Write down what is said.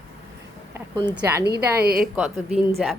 এখন জানি না এ কতদিন যাবে।